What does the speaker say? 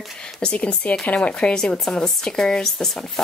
As you can see, I kind of went crazy with some of the stickers. This one fell.